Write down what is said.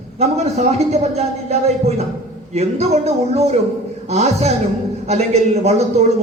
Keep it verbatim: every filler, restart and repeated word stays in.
നമുക്കൊരു സാഹിത്യ പഞ്ചായത്ത് ഇല്ലാതായി പോയി. എന്തുകൊണ്ട് ഉള്ളൂരും ആശാനും അല്ലെങ്കിൽ വള്ളത്തോളും?